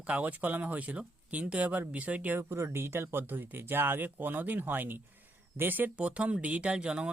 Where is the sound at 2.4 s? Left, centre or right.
Right.